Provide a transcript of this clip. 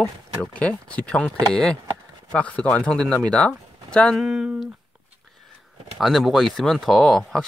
이렇게 집 형태의 박스가 완성된답니다. 짠! 안에 뭐가 있으면 더 확실히.